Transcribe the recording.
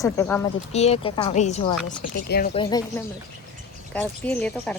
તે આમાંથી પીએ કે કામ એ જોવાનું છે કે એનું કોઈ નહીં નમરે. કારક પીએ લે તો કારક.